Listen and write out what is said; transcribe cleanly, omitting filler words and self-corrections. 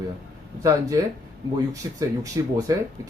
자, 이제 뭐 60세, 65세.